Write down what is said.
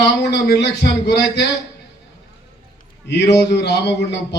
రామగుండం నిర్లక్ష్యానికి గురైతే ఈరోజు రామగుండం.